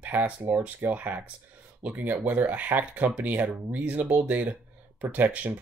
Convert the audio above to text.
Past large-scale hacks, looking at whether a hacked company had reasonable data protection.